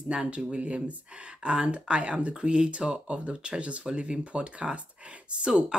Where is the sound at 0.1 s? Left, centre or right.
Right.